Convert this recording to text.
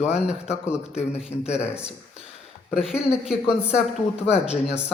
Та колективних інтересів. Прихильники концепту утвердження.